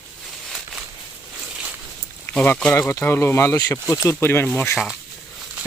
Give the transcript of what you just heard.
অবাক করার কথা হলো, মালয়েশিয়া প্রচুর পরিমাণ মশা।